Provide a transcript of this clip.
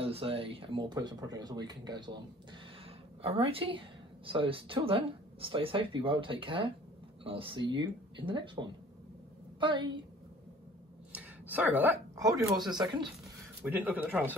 As a more personal project as the weekend goes on. Alrighty, so till then, stay safe, be well, take care, and I'll see you in the next one. Bye! Sorry about that. Hold your horses a second. We didn't look at the transfer.